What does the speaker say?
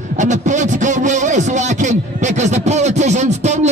And the political will is lacking because the politicians don't.